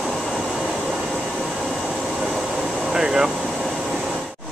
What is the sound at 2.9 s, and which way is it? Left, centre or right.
Air conditioning, centre.